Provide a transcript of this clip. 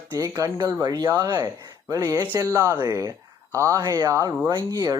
கண்கள் வழியாக வெளியே செல்லாது. ஆகையால் உறங்கி.